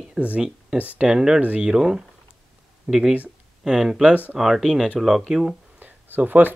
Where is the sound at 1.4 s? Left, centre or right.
Right.